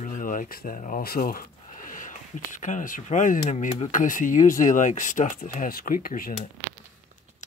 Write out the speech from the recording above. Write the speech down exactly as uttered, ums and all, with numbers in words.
Really likes that also, which is kind of surprising to me because he usually likes stuff that has squeakers in it.